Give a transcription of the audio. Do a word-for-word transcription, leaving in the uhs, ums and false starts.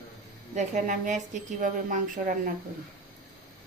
দেখেন আমি আজকে কিভাবে মাংস রান্না করি।